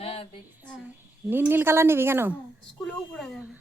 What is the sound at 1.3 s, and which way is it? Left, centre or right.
Speech, right.